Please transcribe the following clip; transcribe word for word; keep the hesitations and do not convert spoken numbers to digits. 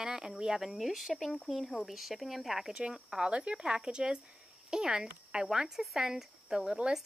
And we have a new shipping queen who will be shipping and packaging all of your packages. And I want to send the littlest